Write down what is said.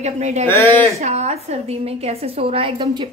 अपने डैडी के साथ सर्दी में कैसे सो रहा है, एकदम।